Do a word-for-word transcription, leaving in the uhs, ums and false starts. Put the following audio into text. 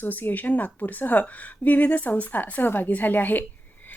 Association नागपूरसह विविध संस्था सहभागी झाल्या आहे.